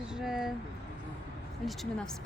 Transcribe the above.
Że liczymy na wsparcie.